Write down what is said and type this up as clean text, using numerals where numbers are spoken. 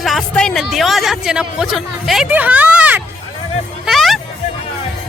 রাস্তায় না দেওয়া যাচ্ছে না প্রচুর। এই তুই হাঁট। হ্যাঁ।